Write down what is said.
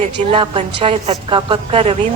ಜಿಲ್ಲಾ ಪಂಚಾಯತ್ ಅಕ್ಕ ಪಕ್ಕ ರವೀಂದ್ರ.